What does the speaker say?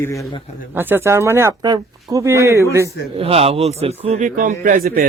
Real রাখা যাবে। আচ্ছা, তার মানে আপনার খুবই হ্যাঁ হোলসেল, খুবই কম প্রাইসে পেয়ে।